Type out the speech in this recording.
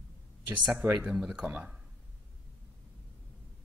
Just separate them with a comma.